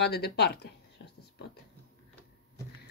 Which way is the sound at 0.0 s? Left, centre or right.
Left.